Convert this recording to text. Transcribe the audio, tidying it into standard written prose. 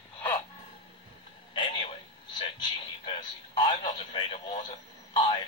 Huh! Anyway, said Cheeky Percy, I'm not afraid of water. I